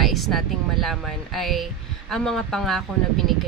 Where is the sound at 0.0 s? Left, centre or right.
Centre.